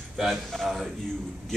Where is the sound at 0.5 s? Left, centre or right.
Centre.